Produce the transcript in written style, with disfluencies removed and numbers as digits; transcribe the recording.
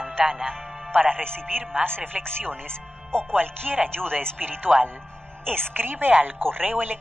Santana. Para recibir más reflexiones o cualquier ayuda espiritual, escribe al correo electrónico.